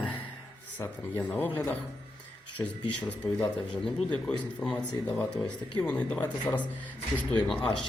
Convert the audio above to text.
Все там є на оглядах. Щось більше розповідати вже не буду, якоїсь інформації давати. Ось такі вони. Давайте зараз скуштуємо. А, ще